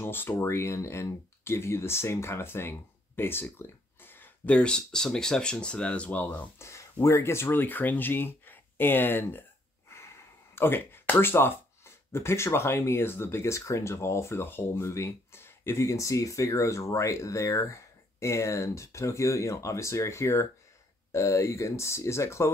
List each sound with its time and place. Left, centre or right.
0.0 s speech: left
3.5 s a sound: left
4.6 s speech: centre
6.6 s speech: left
10.5 s speech: left